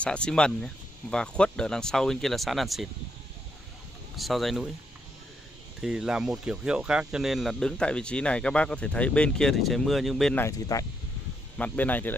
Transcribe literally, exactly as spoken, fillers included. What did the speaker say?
Xã Xín Mần nhé, và khuất ở đằng sau bên kia là xã Nàn Xỉn, sau dãy núi thì là một kiểu khí hậu khác, cho nên là đứng tại vị trí này các bác có thể thấy bên kia thì trời mưa nhưng bên này thì tạnh, mặt bên này thì lại.